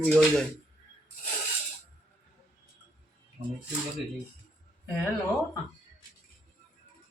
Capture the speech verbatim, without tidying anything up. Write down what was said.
হয়ে যায়। હેલો.